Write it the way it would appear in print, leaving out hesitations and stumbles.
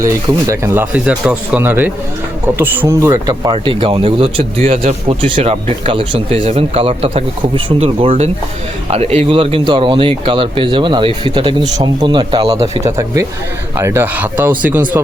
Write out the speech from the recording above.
আলাইকুম। দেখেন লাফিজা টপস কর্নারে কত সুন্দর একটা পার্টি গাউন। এগুলো হচ্ছে 2025-এর আপডেট কালেকশন পেয়ে যাবেন। কালারটা থাকবে খুবই সুন্দর গোল্ডেন। আর এইগুলার কিন্তু আর অনেক কালার পেয়ে যাবেন। আর এই ফিতাটা কিন্তু সম্পূর্ণ একটা আলাদা ফিতা থাকবে। আর এটা হাতাও সিকোয়েন্স।